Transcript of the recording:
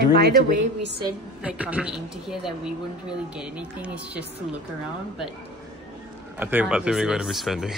And by the way, we said coming into here that we wouldn't really get anything. It's just to look around, but I think we're going to be spending.